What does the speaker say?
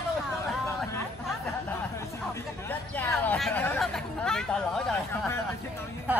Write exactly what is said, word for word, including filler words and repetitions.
Chết cha rồi. Bị tội lỗi rồi.